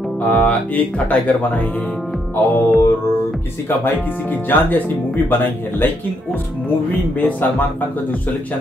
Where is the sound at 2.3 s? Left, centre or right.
Left.